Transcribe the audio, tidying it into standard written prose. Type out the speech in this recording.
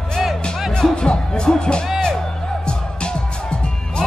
Escucha, escucha.